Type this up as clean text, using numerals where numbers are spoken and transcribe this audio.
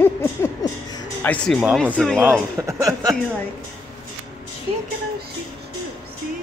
I see Mama's in love. Let's see, like, look at how she cute. See?